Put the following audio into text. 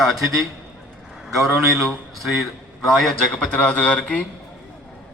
అతిథి గౌరవనీయులు శ్రీ రాయ జగపతిరాజు గారికి.